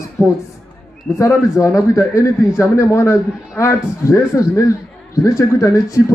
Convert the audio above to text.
Sports, musarambidza vana kuita anything chamune maona, art, zvese zvine chekuita nechipo.